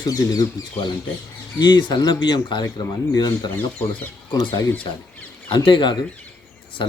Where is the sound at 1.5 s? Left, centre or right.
Left.